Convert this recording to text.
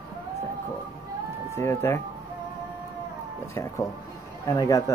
It's kind of cool. See it there? That's kind of cool. And I got the